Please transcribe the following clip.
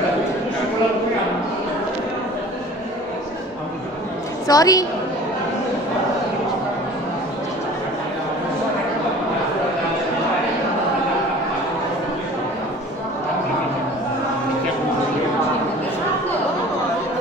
Sorry.